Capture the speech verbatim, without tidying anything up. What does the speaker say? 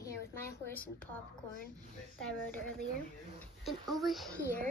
Here with my horse and popcorn that I rode earlier. And over here.